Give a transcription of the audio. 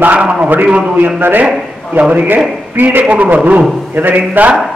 ಬಾಣವನ್ನು ಹೊಡೆಯುವುದು ಎಂದರೆ ಅವರಿಗೆ ಪೀಡೆ ಕೊಡುವುದು. ಎದರಿಂದ?